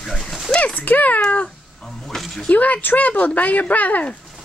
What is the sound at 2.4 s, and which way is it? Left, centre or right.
Speech, left.